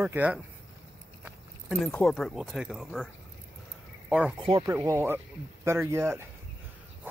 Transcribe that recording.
Work at, and then corporate will take over. Or corporate will, better yet,